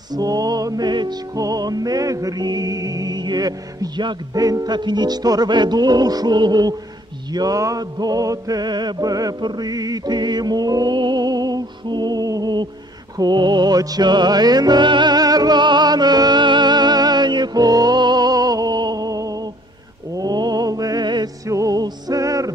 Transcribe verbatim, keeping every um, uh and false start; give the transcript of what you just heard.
Сонечко не гріє, як день, так ніч то рве душу, я до тебе прийти мушу, хоча й не раненько, Олесю серденько.